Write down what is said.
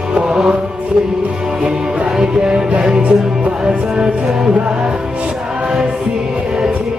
บอกทีอีกไกลแค่ไหนจนกว่าเธอจะรักฉันเสียที